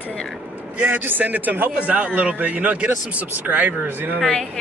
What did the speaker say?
To him. Yeah, just send it to him. Help us out a little bit, you know, get us some subscribers, you know. Hi,